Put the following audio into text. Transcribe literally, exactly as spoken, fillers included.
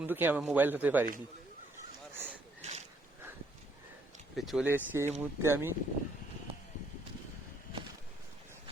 কিন্তু কি আমার মোবাইল হতে পারিনি। তো চলে এসেছি এই মুহূর্তে আমি।